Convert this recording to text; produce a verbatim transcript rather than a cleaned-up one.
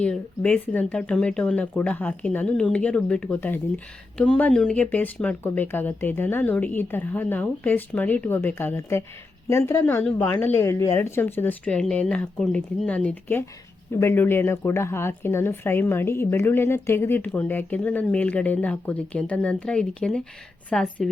ಬೇಯಿಸಿದಂಥ ಟೊಮೆಟೊವನ್ನು ಕೂಡ ಹಾಕಿ ನಾನು ನುಣ್ಣಗೆ ರುಬ್ಬಿಟ್ಕೋತಾ ಇದ್ದೀನಿ. ತುಂಬ ನುಣ್ಣಗೆ ಪೇಸ್ಟ್ ಮಾಡ್ಕೋಬೇಕಾಗತ್ತೆ ಇದನ್ನು. ನೋಡಿ, ಈ ತರಹ ನಾವು ಪೇಸ್ಟ್ ಮಾಡಿ ಇಟ್ಕೋಬೇಕಾಗತ್ತೆ. ನಂತರ ನಾನು ಬಾಣಲೆಯಲ್ಲಿ ಎರಡು ಚಮಚದಷ್ಟು ಎಣ್ಣೆಯನ್ನು ಹಾಕ್ಕೊಂಡಿದ್ದೀನಿ. ನಾನು ಇದಕ್ಕೆ ಬೆಳ್ಳುಳ್ಳಿಯನ್ನು ಕೂಡ ಹಾಕಿ ನಾನು ಫ್ರೈ ಮಾಡಿ ಈ ಬೆಳ್ಳುಳ್ಳಿಯನ್ನು ತೆಗೆದಿಟ್ಕೊಂಡೆ, ಯಾಕೆಂದರೆ ನಾನು ಮೇಲ್ಗಡೆಯಿಂದ ಹಾಕೋದಕ್ಕೆ ಅಂತ. ನಂತರ ಇದಕ್ಕೇ ಸಾಸಿವೆ.